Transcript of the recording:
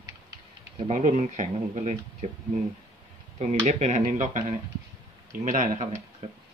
แต่บางรุ่นมันแข็งนะผมก็เลยเจ็บมือ ต้องมีเล็บเลยนะนี่ล็อกนะฮะเนี่ย ยิงไม่ได้นะครับเนี่ยครับ